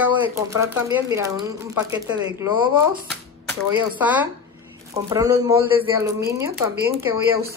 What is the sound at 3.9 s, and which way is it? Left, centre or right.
Speech, centre.